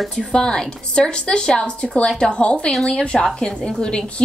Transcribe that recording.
To find. Search the shelves to collect a whole family of Shopkins, including